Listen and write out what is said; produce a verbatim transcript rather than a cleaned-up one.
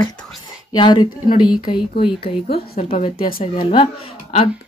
ಯಾವ ರೀತಿ ನೋಡಿ, ಈ ಕೈಗೂ ಈ ಕೈಗೂ ಸ್ವಲ್ಪ ವ್ಯತ್ಯಾಸ ಇದೆ ಅಲ್ವಾ? ಆ.